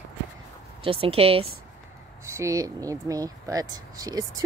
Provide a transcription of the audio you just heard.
Just in case she needs me, but she is too.